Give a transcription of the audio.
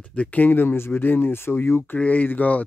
The kingdom is within you, so you create God.